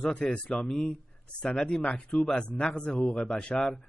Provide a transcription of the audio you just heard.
اسلامی سندی مکتوب از نقض حقوق بشر.